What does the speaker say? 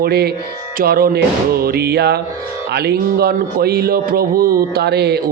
মোড়ে চরণে ধরিয়া আলিঙ্গন কইল প্রভু তারে।